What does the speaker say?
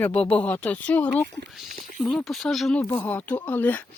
Треба багато. Цього року було посаджено багато, але